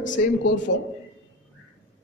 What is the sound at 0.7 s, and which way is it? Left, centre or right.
Speech, left.